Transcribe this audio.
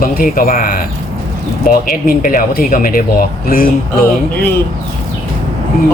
บางทีก็ว่าบอกแอดมินไปแล้วบางทีก็ไม่ได้บอกลืมหลง ลืม